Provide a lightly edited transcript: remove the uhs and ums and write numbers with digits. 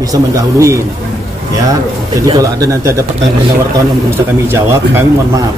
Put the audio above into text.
Bisa mendahului, ya. Jadi kalau ada nanti ada pertanyaan-pertanyaan wartawan yang belum bisa kami jawab, kami mohon maaf.